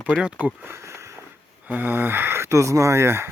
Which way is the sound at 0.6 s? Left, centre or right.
Right.